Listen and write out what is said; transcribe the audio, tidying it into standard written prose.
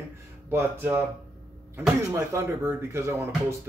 But I'm going to use my Thunderbird because I want to post